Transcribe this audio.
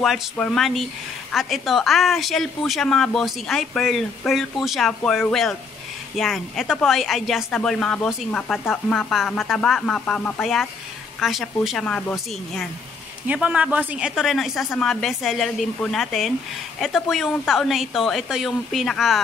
Quartz for money. At ito, shell po siya mga bossing. Ay, pearl. Pearl po siya for wealth. Yan. Ito po ay adjustable mga bossing. Mataba, mapayat. Kasya po siya mga bossing. Yan. Ngayon po mga bossing, ito rin ang isa sa mga bestseller din po natin. Ito po yung taon na ito. Ito yung pinaka